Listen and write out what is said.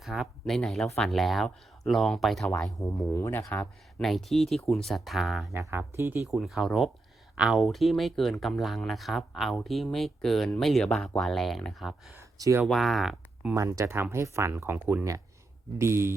ครับไหนๆเราฝันแล้ว ลองไปถวายหัวหมูนะครับ ในที่ที่คุณศรัทธานะครับ ที่ที่คุณเคารพ เอาที่ไม่เกินกำลังนะครับ เอาที่ไม่เกินไม่เหลือบากว่าแรงนะครับ เชื่อว่ามันจะทำให้ฝันของคุณเนี่ยดี